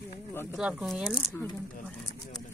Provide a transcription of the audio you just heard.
জল কমে গেল।